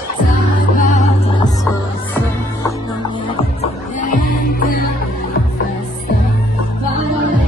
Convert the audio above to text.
Sabato scorso non mi hai detto niente alla festa. Parole.